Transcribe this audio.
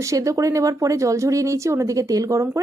সেদ্ধ করে নেওয়ার পরে জল ঝরিয়ে নিয়েছি। অন্যদিকে তেল গরম করে।